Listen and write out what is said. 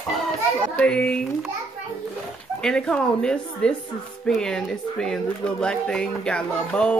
Thing. And it come on this spin. It spins. This little black thing got a little bow.